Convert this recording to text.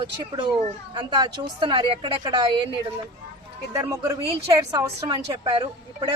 వచ్చి ఇప్పుడు అంతా చూస్తున్నారు ఎక్కడెక్కడ ఏం నీడ్ ఉందని. ఇద్దరు ముగ్గురు వీల్ చైర్స్ అవసరం అని చెప్పారు. ఇప్పుడే.